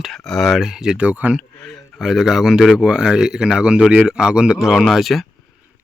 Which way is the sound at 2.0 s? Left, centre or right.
Centre.